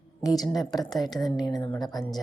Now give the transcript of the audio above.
ഗേറ്റിന്റെ അപ്പുറത്തായിട്ട് തന്നെയാണ് നമ്മുടെ.